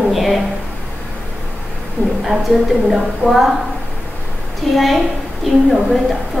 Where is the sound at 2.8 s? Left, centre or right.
Centre.